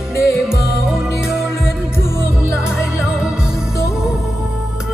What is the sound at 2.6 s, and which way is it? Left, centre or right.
Music, left.